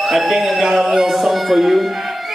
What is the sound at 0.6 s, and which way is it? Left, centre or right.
Music, centre.